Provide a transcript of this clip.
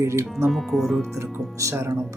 കീഴിൽ നമുക്ക് ഓരോരുത്തർക്കും ശരണം.